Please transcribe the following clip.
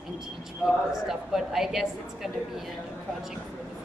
And teach people stuff. But I guess it's going to be a project for the